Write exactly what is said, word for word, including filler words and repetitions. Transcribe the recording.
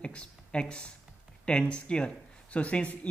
x, x ten square. So since